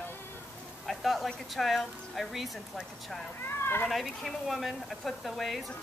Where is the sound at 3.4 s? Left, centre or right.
Left.